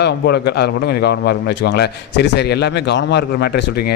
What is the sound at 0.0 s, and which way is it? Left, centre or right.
A man's voice, left.